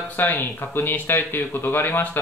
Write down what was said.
際に確認したいということがありました。